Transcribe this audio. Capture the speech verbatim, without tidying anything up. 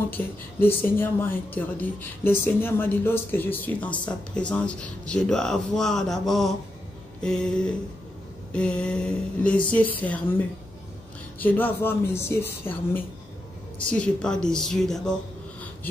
Le Seigneur m'a interdit. Le Seigneur m'a dit, lorsque je suis dans sa présence, je dois avoir d'abord euh, euh, les yeux fermés. Je dois avoir mes yeux fermés. Si je parle des yeux d'abord.